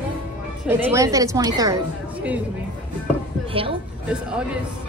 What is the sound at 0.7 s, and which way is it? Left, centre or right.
Speech, centre.